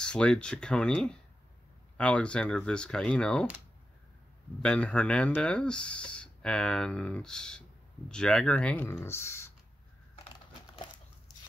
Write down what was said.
Slade Cecconi, Alexander Vizcaino, Ben Hernandez, and Jagger Haynes.